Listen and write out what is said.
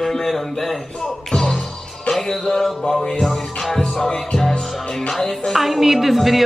I need this video.